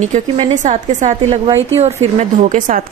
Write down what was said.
क्योंकि मैंने साथ के साथ ही लगवाई थी और फिर मैं धो के साथ।